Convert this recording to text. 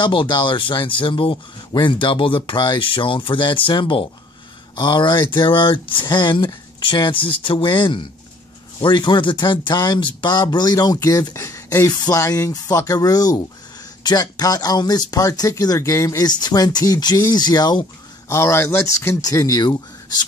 Double dollar sign symbol, win double the prize shown for that symbol. All right, there are 10 chances to win. Or you can win up to 10 times. Bob really don't give a flying fuckaroo. Jackpot on this particular game is 20 G's, yo. All right, let's continue.